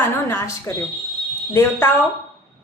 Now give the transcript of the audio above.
નાશ કર્યો. દેવતાઓ.